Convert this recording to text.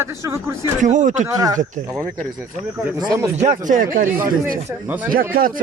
Що ви курсируєте по Чого ви тут дворах? їздите? А вам яка різниця? Як це яка різниця? Яка це?